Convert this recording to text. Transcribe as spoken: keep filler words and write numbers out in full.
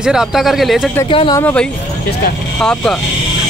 इसे राब्ता करके ले सकते हैं। क्या नाम है भाई? किसका? आपका?